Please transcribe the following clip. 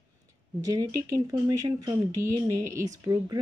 Genetic information from DNA is programmed.